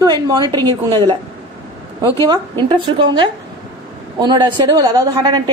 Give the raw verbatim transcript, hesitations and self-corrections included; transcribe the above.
To end monitoring இருக்குங்க இதில். ஓகேவா? இன்ட்ரெஸ்ட் இருக்கவங்க உன்னோட ஷெடியூல், அதாவது ஹண்ட்ரட் அண்ட்.